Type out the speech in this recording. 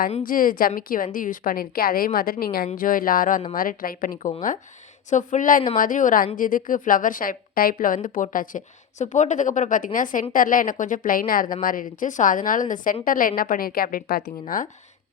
5 ஜமிக்கி வந்து யூஸ் பண்ணியிருக்கேன். அதே மாதிரி நீங்கள் 5ஓ இல்லை 6ஓ அந்த மாதிரி ட்ரை பண்ணிக்கோங்க. ஸோ ஃபுல்லாக இந்த மாதிரி ஒரு 5 இதுக்கு ஃப்ளவர் ஷேப் டைப்பில் வந்து போட்டாச்சு. ஸோ போட்டதுக்கப்புறம் பார்த்திங்கன்னா சென்டரில் எனக்கு கொஞ்சம் ப்ளைனாக இருந்த மாதிரி இருந்துச்சு. ஸோ அதனால் இந்த சென்டரில் என்ன பண்ணியிருக்கேன் அப்படின்னு பார்த்தீங்கன்னா,